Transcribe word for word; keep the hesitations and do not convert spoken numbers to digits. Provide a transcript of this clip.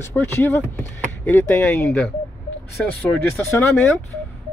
Esportiva. Ele tem ainda sensor de estacionamento.